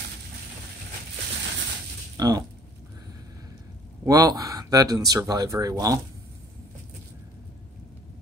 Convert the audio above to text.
Oh. Well, that didn't survive very well.